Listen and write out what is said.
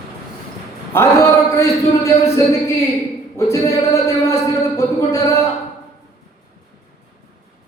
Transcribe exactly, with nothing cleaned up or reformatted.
ఆదివారం క్రైస్తవులు దేవుని సన్నిధికి వచ్చిన ఎడల దేవుని ఆశీర్వాదం పొందుకుంటారా?